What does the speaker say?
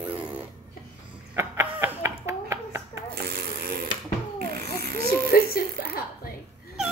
She pushes out like.